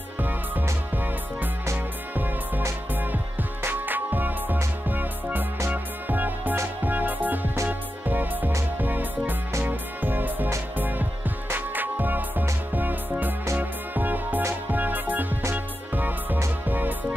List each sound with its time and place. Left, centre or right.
0.2 s music: right
13.6 s music: right